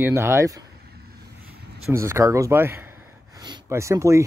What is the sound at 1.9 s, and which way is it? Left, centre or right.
Speech, right.